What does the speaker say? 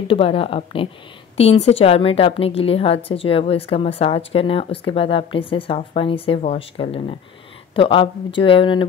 दोबारा आपने 3 से 4 मिनट आपने गीले हाथ से जो है वो इसका मसाज करना है। उसके बाद आपने इसे साफ़ पानी से वॉश कर लेना है। तो आप जो है उन्होंने।